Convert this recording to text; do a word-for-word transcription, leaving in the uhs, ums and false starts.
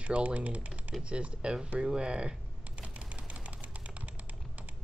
Controlling it. It's just everywhere.